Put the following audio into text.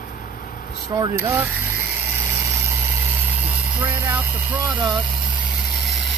Start it up. Spread out the product.